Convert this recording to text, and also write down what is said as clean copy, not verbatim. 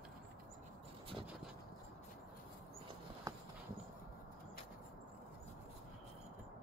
(no speech)